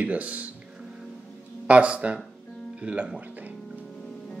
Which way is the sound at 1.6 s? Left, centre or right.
Right.